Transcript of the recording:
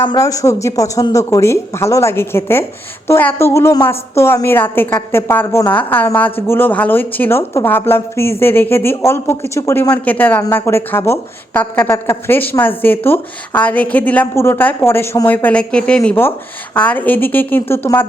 আমরাও সবজি পছন্দ করি, ভালো লাগে খেতে। তো এতগুলো মাছ তো আমি রাতে কাটতে পারবো না, আর মাছগুলো ভালোই ছিল, তো ভাবলাম ফ্রিজে রেখে দিই, অল্প কিছু পরিমাণ কেটে রান্না করে খাবো, টাটকা টাটকা ফ্রেশ মাছ যেহেতু। আর রেখে দিলাম পুরোটাই, পরে সময় পেলে কেটে নিব। আর এদিকে কিন্তু তোমার